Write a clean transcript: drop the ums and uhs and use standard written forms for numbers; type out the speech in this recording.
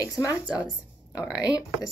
Make some atsas. All right, this